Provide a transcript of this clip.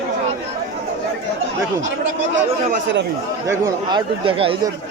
দেখুন দেখুন, আর একটু দেখা, এই যে।